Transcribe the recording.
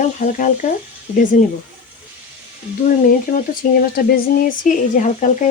হালকা হালকা ভেজে নিব। 2 মিনিটের মতো চিংড়ি মাছটা ভেজে নিয়েছি। এই যে হালকা হালকা।